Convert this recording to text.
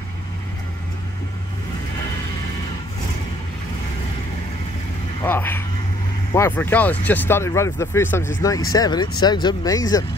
Wow, for a car that's just started running for the first time since 97, it sounds amazing.